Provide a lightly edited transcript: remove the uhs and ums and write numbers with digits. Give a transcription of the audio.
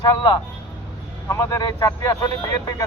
ইনশাআল্লাহ আমাদের এই চারটি আসনই বিএনপির।